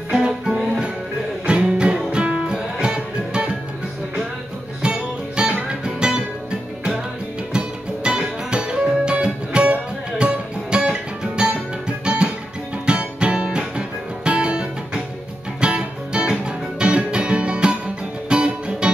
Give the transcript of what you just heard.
(no speech)